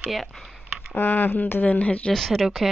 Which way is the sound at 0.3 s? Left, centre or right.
Centre.